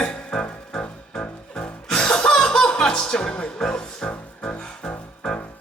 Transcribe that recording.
아, 진짜 오랜만이다.